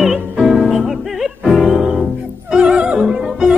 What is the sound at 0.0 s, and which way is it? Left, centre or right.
Music, centre.